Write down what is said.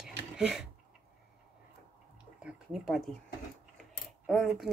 Так, не падай. Он выполнен.